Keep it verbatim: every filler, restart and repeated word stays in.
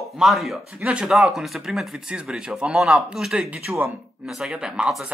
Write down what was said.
Марио. Иначе да, ако не се приметви, си избричав, ама она, уште ги чувам, ме сфаќате, малце се.